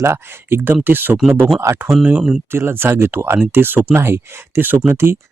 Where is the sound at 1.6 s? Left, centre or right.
Right.